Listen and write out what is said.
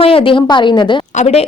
അദ്ദേഹം പറയുന്നത് അവിടെ